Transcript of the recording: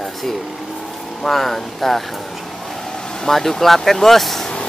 Sih. Mantap. Madu Klaten, bos.